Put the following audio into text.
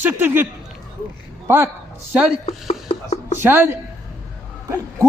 Siktir git. Bak sen.